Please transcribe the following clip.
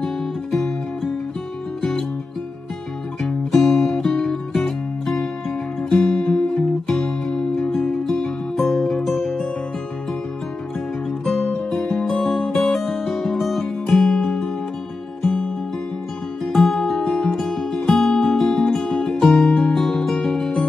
(no speech)